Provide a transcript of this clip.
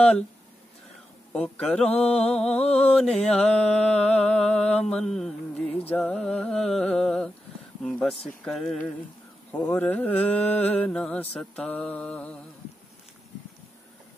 ओ करोनेआ मन दी जा, बस कर होर ना सता।